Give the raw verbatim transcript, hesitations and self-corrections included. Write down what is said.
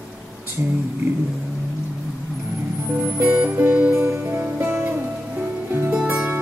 To you.